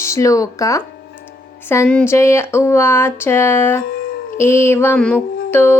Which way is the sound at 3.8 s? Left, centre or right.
Left.